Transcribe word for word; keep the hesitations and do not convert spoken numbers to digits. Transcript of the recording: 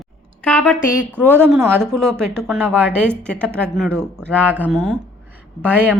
కాబట్టి క్రోధమును అదుపులో పెట్టుకున్నవాడే స్థితప్రజ్ఞుడు. రాగము, భయము.